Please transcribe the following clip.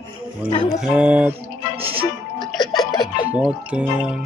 Hotel.